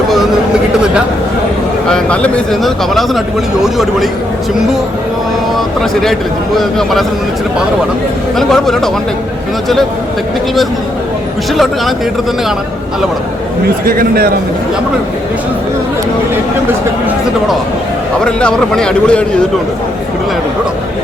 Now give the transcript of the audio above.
ഒന്നും കിട്ടുന്നില്ല. നല്ല ബേസ് എന്ന് കമലഹാസൻ അടിപൊളി, ജോജു അടിപൊളി, ചിമ്പു അത്ര ശരിയായിട്ടില്ല. ചിമ്പു കമലഹാസൻ മുന്നിൽ ഇച്ചിരി പതറുപാടും, എന്നാലും കുഴപ്പമില്ല കേട്ടോ. വൺ ടൈം എന്ന് വെച്ചാൽ ടെക്നിക്കൽ വൈസ് വിഷ്വലായിട്ട് കാണാൻ, തിയേറ്ററിൽ തന്നെ കാണാൻ നല്ല പടം. മ്യൂസിക് ഒക്കെ ഉണ്ടായിരുന്നു. ഞാൻ പറഞ്ഞു, ടെക്നീഷ്യൻസ് ഏറ്റവും ബെസ്റ്റ് ടെക്നീഷ്യൻസിന്റെ പടമാണ്. അവരെല്ലാം അവരുടെ പണി അടിപൊളിയായിട്ട് ചെയ്തിട്ടുണ്ട്, കിടിലായിട്ടുണ്ട് കേട്ടോ.